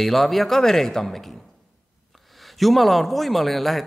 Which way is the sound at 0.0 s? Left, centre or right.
Centre.